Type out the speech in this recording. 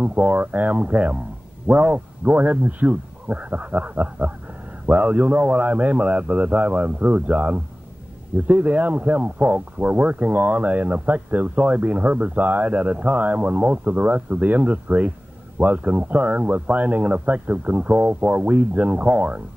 For Amchem. Well, go ahead and shoot. Well, you'll know what I'm aiming at by the time I'm through, John. You see, the Amchem folks were working on an effective soybean herbicide at a time when most of the rest of the industry was concerned with finding an effective control for weeds in corn.